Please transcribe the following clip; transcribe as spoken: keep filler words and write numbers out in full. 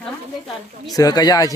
เสือกับย่า